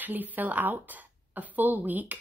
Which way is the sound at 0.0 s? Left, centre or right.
Right.